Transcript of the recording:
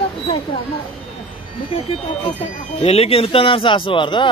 Uzaytiradi. Mikrokredit orqasidan aholi. Lekin bitta narsasi bor-da.